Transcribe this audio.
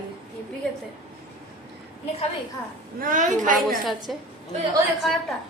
Heavy খেতে। নে খাবি, খা। না, আমি খাই না। মা বসে আছে। ওই খা একটা।